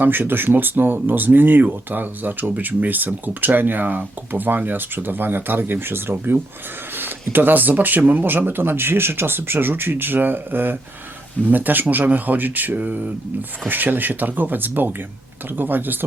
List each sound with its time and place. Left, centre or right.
0.0 s speech: right